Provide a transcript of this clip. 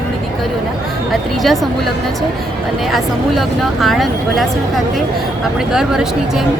દીકરીઓના આ ત્રીજા સમૂહ લગ્ન છે અને આ સમૂહ લગ્ન આણંદ વલાસણ ખાતે આપણે દર વર્ષની જેમ.